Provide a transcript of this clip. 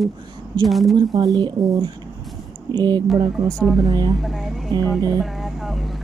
जानवर पाले और एक बड़ा कासल बनाया एंड।